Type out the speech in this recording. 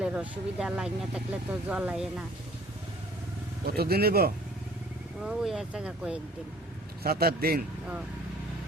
অসুবিধা, লাইন না থাকলে তো জল আয় না। কতদিন হইব? ওই আছে কয়েকদিন। 7-8 দিন। ও।